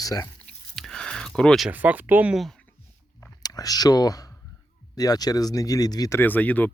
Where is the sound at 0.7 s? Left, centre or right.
Centre.